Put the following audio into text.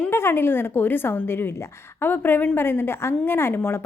എന്റെ കണ്ണിൽ നിനക്ക് ഒരു സൗന്ദര്യവും ഇല്ല. അപ്പോൾ പ്രവീൺ പറയുന്നുണ്ട്, അങ്ങനെ അനുമോളെ.